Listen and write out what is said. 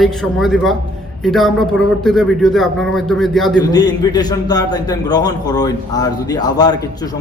সময় দিবা, এটা আমরা পরবর্তীতে ভিডিওতে আপনার মাধ্যমে দিয়া দিব। যদি ইনভিটেশনটা তাই গ্রহণ করেন আর যদি আবার কিছু।